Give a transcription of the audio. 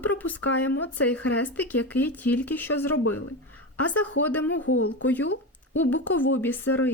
Пропускаємо цей хрестик, який тільки що зробили, а заходимо голкою у бокову бісерину.